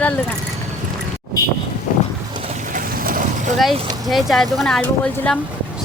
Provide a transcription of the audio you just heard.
দোকান। তো গাইস, যে চায়ের দোকানে আসবো বলছিলাম।